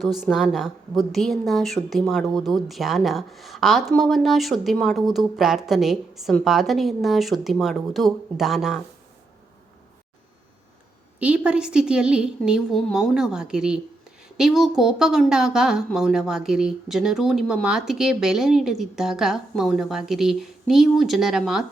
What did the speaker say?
ಸ್ನಾನ, ಬುದ್ಧಿಯನ್ನು ಶುದ್ಧಿ ಮಾಡುವುದು ಧ್ಯಾನ, ಆತ್ಮವನ್ನು ಶುದ್ಧಿ ಮಾಡುವುದು ಪ್ರಾರ್ಥನೆ, ಸಂಪಾದನೆಯನ್ನು ಶುದ್ಧಿ ಮಾಡುವುದು ದಾನ. ಈ ಪರಿಸ್ಥಿತಿಯಲ್ಲಿ ನೀವು ಮೌನವಾಗಿರಿ. ನೀವು ಕೋಪಗೊಂಡಾಗ ಮೌನವಾಗಿರಿ. ಜನರು ನಿಮ್ಮ ಮಾತಿಗೆ ಬೆಲೆ ನೀಡದಿದ್ದಾಗ ಮೌನವಾಗಿರಿ. ನೀವು ಜನರ ಮಾತಿಗೆ.